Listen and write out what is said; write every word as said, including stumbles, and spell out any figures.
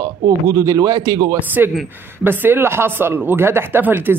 وجوده دلوقتي جوه السجن. بس إيه اللي حصل وجهاد احتفلت؟